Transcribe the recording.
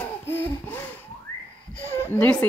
Lucy.